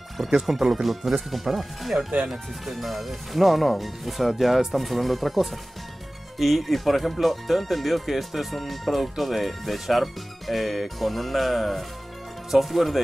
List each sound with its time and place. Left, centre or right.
0.3 s speech: centre